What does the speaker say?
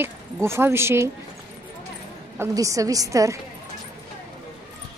गुफाविषयी अगदी सविस्तर.